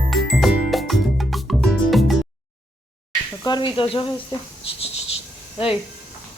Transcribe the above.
કરવી તો જોવે જ તે. એ.